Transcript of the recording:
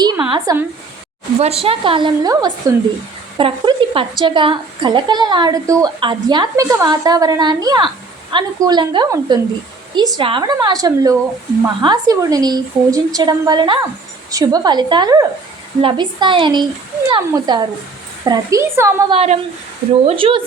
ఈ మాసం వర్షాకాలంలో వస్తుంది. ప్రకృతి పచ్చగా కళకళలాడుతూ ఆధ్యాత్మిక వాతావరణాన్ని అనుకూలంగా ఉంటుంది. ఈ శ్రావణ మాసంలో మహాశివుడిని పూజించడం వలన శుభ ఫలితాలు లభిస్తాయని నమ్ముతారు. ప్రతి సోమవారం రోజు.